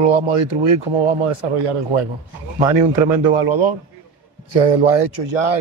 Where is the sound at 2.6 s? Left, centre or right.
Right.